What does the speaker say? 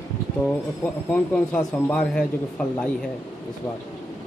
तो कौन कौन सा सोमवार है जो कि फलदायी है इस बार?